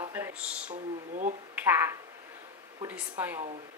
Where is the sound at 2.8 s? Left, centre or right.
Centre.